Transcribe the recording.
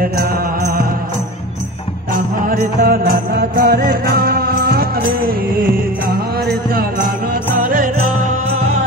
না, তাহার তালা তারে না রে, তাহার তালা তারে না।